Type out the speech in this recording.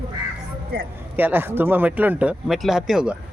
ತುಂಬ ಮೆಟ್ಲುಂಟು, ಮೆಟ್ಲು ಹತ್ತಿ ಹೋಗುವ.